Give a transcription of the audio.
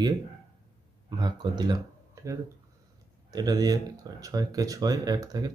দিয়ে ভাগ করে দিলাম, ঠিক আছে। এটা দিয়ে 6কে 6, 1 থাকে।